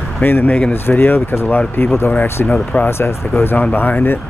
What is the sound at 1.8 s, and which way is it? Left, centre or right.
Speech, left.